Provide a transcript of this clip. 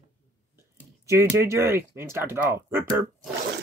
GGG means got to go.